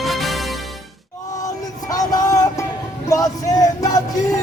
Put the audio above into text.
ছাড়া বাসে না।